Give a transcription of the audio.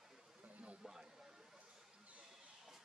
នៅបាយ។